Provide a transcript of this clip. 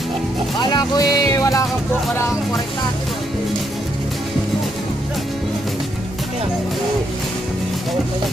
Kala ko eh, wala kang 40.